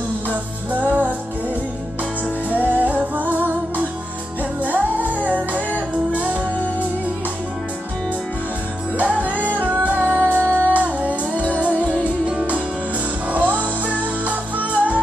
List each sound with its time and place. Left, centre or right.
0.3 s music: right
2.5 s music: right
8.9 s music: right